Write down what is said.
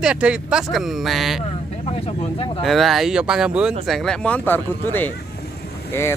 Ada tas kena. Kayak pakai iso bonceng ta? Lah iya, panggah bonceng, lek motor kudune. Oke.